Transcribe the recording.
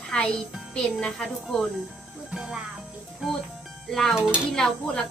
ทยเป็นนะคะทุกคน พูดแต่ลาว พูดเราที่เราพูดแล้ว